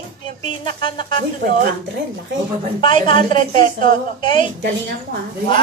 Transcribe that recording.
Yung pinaka Uy, nakasunod, 500. Laki. 500 pesos, okay? Galingan mo ah.